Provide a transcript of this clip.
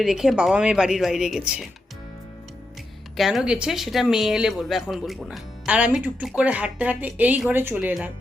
রেখে বাবা মেয়ে বাড়ির বাইরে গেছে। কেন গেছে সেটা মেয়ে এলে বলবো, এখন বলবো না। আর আমি টুকটুক করে হাঁটতে হাঁটতে এই ঘরে চলে এলাম।